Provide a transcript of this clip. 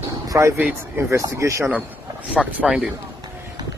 Private investigation and fact-finding.